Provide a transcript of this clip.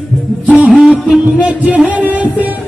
जहां तुमने चेहरे से।